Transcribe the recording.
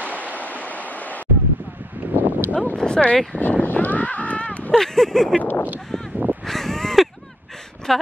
Oh, sorry.